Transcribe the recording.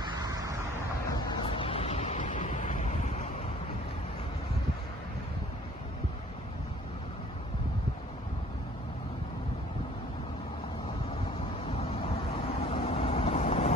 (no speech)